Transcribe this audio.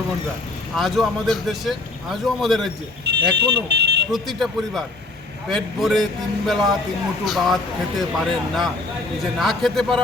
বোনরা, আজও আমাদের দেশে, আজও আমাদের রাজ্যে এখনও প্রতিটা পরিবার পেট ভরে তিন বেলা তিন মুঠো ভাত খেতে পারেন না। এই যে না খেতে পারা।